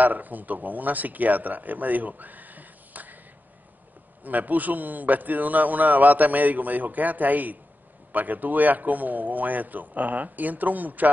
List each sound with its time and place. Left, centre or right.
0.0 s speech: right
4.2 s a man's voice: right